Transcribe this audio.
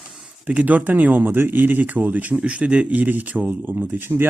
Peki 4'te niye olmadı? İyilik eki olduğu için. 3'te de iyilik eki olmadığı için. Diğer